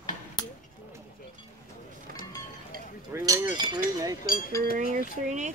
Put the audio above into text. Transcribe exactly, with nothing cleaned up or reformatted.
Three ringers, three, Nathan. Three ringers, three, Nathan.